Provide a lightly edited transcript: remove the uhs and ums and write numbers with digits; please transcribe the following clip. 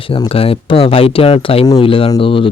പക്ഷെ നമുക്ക് ഇപ്പോൾ ഫൈറ്റ് ചെയ്യാനുള്ള ടൈമും ഇല്ല. കാരണം.